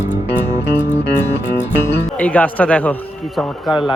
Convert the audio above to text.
এই গাছটা দেখো কি চমৎকার।